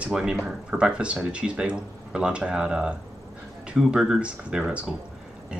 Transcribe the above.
It's your boy Meme here. For breakfast I had a cheese bagel. For lunch I had two burgers because they were at school.